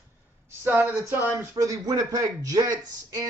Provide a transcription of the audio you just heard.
Sign of the times for the Winnipeg Jets.